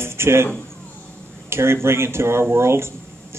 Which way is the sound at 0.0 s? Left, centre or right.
Right.